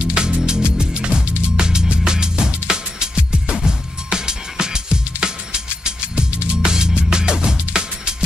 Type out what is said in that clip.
(no speech)